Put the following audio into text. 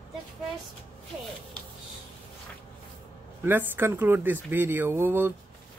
The first page. Let's conclude this video. We will